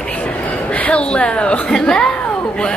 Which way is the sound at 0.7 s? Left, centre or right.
Left.